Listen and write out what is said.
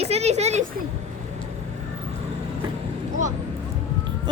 Steady, steady, steady.